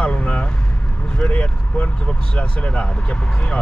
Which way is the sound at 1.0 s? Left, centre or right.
Left.